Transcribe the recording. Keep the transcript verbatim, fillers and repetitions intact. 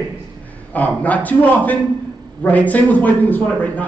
Um, not too often, right? Same with wiping the sweat, right? Not